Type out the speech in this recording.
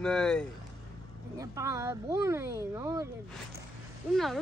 Nei. Ña pa bu ni no. Una.